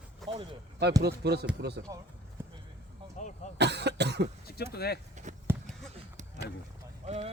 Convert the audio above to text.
아, 불었어, 불었어, 불었어. 직접도 돼. 아이고.